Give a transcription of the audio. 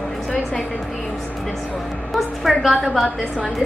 I'm so excited to use this one. Almost forgot about this one.